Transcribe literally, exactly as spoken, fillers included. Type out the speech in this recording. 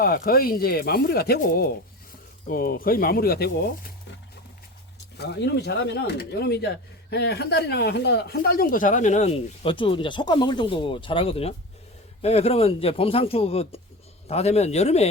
거의 이제 마무리가 되고, 어, 거의 마무리가 되고, 아, 이놈이 자라면은, 이놈이 이제 한 달이나 한 달, 한 달 정도 자라면은 어쭈 이제 솎아 먹을 정도 자라거든요. 예, 그러면 이제 봄상추 그 다 되면 여름에.